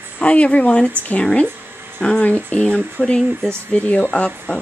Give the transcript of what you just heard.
Hi everyone, it's Karen. I am putting this video up of